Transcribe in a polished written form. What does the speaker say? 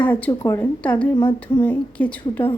সাহায্য করেন, তাদের মাধ্যমে কিছুটা।